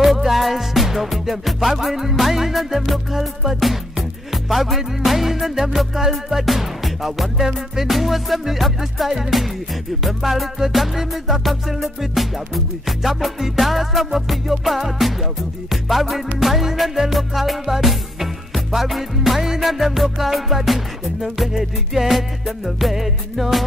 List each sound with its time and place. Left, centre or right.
0.0 s music: centre